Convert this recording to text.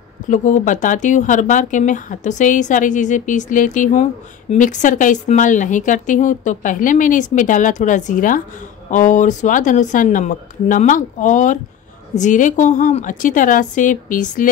लोगों को बताती हूँ हर बार कि मैं हाथों से ही सारी चीज़ें पीस लेती हूँ, मिक्सर का इस्तेमाल नहीं करती हूँ। तो पहले मैंने इसमें डाला थोड़ा ज़ीरा और स्वाद अनुसार नमक। नमक और ज़ीरे को हम अच्छी तरह से पीस।